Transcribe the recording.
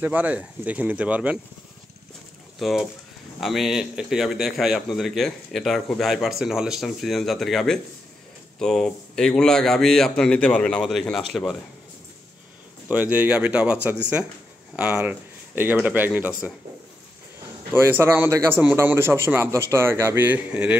পারে দেখে নিতে পারবেন। তো আমি একটি গাভী দেখাই আপনাদেরকে, এটা খুবই হাই পার্সেন্ট হলস্টাইন ফ্রিজিয়ান জাতের গাভী। তো এইগুলা গাভী আপনারা নিতে পারবেন আমাদের এখানে আসলে পারে। তো এই যে এই গাভীটা বাচ্চা দিছে, আর এই গাভীটা প্রেগনেন্ট আছে। তো এছাড়া আমাদের কাছে মোটামুটি সবসময় 8-10টা গাভী।